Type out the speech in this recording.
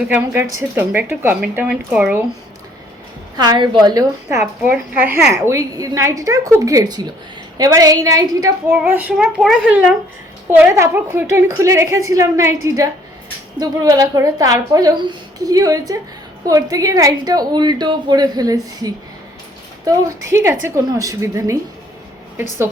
কেমন কাটছে তোমরা একটু কমেন্ট টমেন্ট করো আর বলো। তারপর আর হ্যাঁ, ওই নাইটিটা খুব ঘের ছিল। এবার এই নাইটিটা পরবার সময় পরে ফেললাম, পরে তারপর একটুখানি খুলে রেখেছিলাম নাইটিটা দুপুরবেলা করে। তারপর যখন কী হয়েছে, পরতে গিয়ে নাইটিটা উল্টো পরে ফেলেছি। তো ঠিক আছে, কোনো অসুবিধা নেই, ইটস.